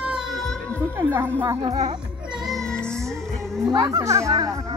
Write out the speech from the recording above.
มองมอง ม่วนไปแล้วล่ะ